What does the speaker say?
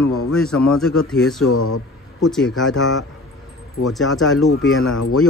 我为什么这个铁锁不解开它？我家在路边啊，我有。